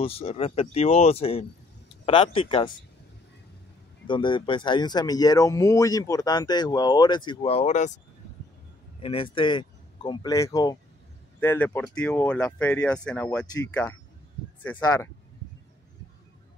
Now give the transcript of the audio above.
Respectivos prácticas, donde pues hay un semillero muy importante de jugadores y jugadoras en este complejo del Deportivo Las Ferias en Aguachica, Cesar.